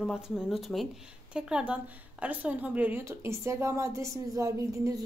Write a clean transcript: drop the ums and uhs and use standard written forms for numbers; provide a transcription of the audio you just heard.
Atmayı unutmayın. Tekrardan Arısoy'un Hobileri YouTube, Instagram adresimiz var bildiğiniz.